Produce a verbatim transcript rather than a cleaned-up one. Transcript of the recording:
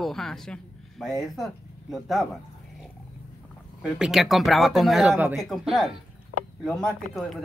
Ajá, sí. Vaya, eso lo daban. Pero ¿Y qué compraba con eso, papi? Que comprar. Lo más que